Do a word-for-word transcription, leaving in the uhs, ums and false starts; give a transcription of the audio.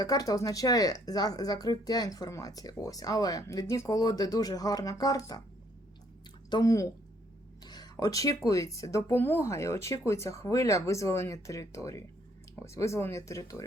Карта означає за- закриття інформації. Ось, але на дні колоди дуже гарна карта, тому очікується допомога і очікується хвиля визволення території. Ось, визволення території.